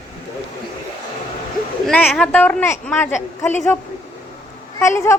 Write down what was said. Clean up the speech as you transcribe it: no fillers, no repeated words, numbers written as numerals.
नाही, हातावर नाही माझ्या. खाली झोप, खाली झोप.